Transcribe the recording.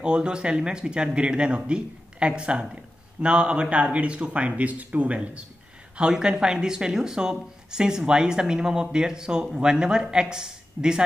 All those elements which are greater than of the x are there. Now our target is to find these two values. How you can find this value? So since y is the minimum of there, so whenever x, these are